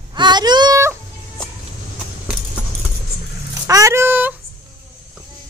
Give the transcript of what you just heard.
आरू, आरू.